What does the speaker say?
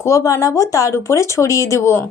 বানাবো তার উপরে ছড়িয়ে দেব।